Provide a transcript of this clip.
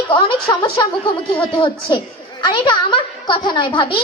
অনেক সমস্যার মুখোমুখি হতে হচ্ছে। আর এটা আমার কথা নয় ভাবি।